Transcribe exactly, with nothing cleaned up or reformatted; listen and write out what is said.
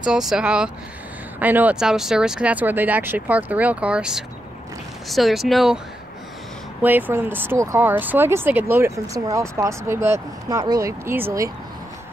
It's also how I know it's out of service, because that's where they'd actually park the rail cars. So there's no way for them to store cars. So I guess they could load it from somewhere else possibly, but not really easily.